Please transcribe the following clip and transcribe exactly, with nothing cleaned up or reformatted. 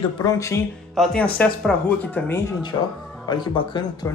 Prontinho. Ela tem acesso pra rua aqui também, gente, ó. Olha que bacana, torneira.